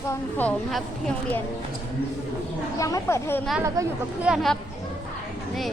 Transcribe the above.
กรณ์ของครับที่โรงเรียน ยังไม่เปิดเทอมนะเราก็อยู่กับเพื่อนครับ นี่